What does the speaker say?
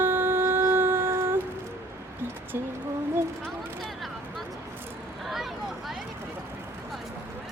빛을 보는. 가운데를 안 맞췄어. 아, 이거 아연이.